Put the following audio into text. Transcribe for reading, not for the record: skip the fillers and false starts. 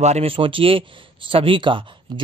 बारे में सोचिए सभी का।